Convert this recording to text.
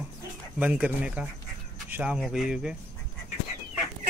बंद करने का, शाम हो गई है।